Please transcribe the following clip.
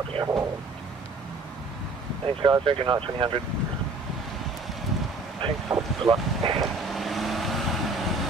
Thanks guys, very good night, 2000. Thanks. Good luck.